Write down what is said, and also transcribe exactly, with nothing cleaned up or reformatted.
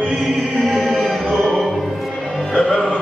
Que